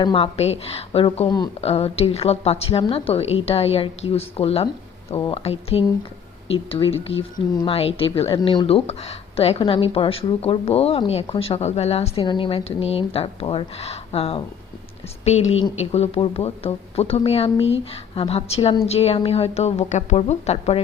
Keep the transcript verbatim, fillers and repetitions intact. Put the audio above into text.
মাপে ওরকম table cloth পাচ্ছিলাম না, তো এইটাই আর কি ইউজ করলাম। তো I think it will give my table a new look. তো এখন আমি পড়া শুরু করব। আমি এখন সকালবেলা সিনোনিম, অ্যান্টোনিম, তারপর স্পেলিং এগুলো পড়বো। তো প্রথমে আমি ভাবছিলাম যে আমি হয়তো ভোক্যাব পড়বো, তারপরে।